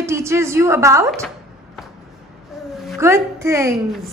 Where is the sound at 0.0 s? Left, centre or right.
Centre.